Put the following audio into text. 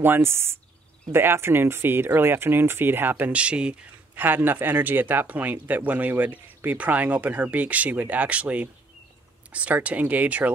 Once the afternoon feed, early afternoon feed happened, she had enough energy at that point that when we would be prying open her beak, she would actually start to engage her.